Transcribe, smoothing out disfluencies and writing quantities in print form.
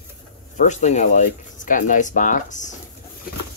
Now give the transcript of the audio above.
First thing I like, it's got a nice box.